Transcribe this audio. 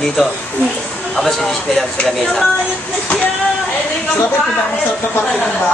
Dito. Aba, si display lang sa lamesa. Sarap yung pinakamasarap na parte ng.